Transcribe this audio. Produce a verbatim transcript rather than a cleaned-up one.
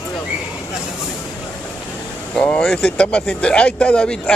No, ese está más inter... Ahí está David.